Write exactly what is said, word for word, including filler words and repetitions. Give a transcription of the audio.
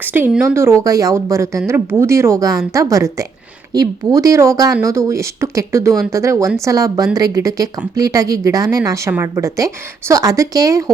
Next ಇನ್ನೊಂದು ರೋಗ ಯಾವ್ದು ಬರುತ್ತೆ ಅಂದರೆ ಬೂದಿ ರೋಗ ಅಂತ ಬರುತ್ತೆ. ಈ ಬೂದಿ ರೋಗ ಅನ್ನೋದು ಎಷ್ಟು ಕೆಟ್ಟದ್ದು ಅಂತಂದರೆ, ಒಂದು ಸಲ ಬಂದರೆ ಗಿಡಕ್ಕೆ ಕಂಪ್ಲೀಟಾಗಿ ಗಿಡನೇ ನಾಶ ಮಾಡಿಬಿಡುತ್ತೆ. ಸೊ ಅದಕ್ಕೆ.